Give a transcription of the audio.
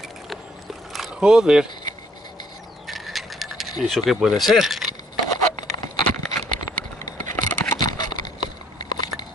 Joder. ¿Eso qué puede ser?